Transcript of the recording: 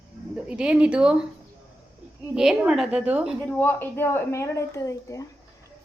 ಇದೇನಿದು? ಏನು ಮಾಡೋದದು? ಇದು ಮೇಲ್ಗಡೆ ಐತೆ.